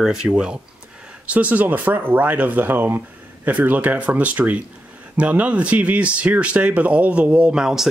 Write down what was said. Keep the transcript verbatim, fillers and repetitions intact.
If you will. So this is on the front right of the home if you're looking at it from the street. Now, none of the T Vs here stay, but all of the wall mounts that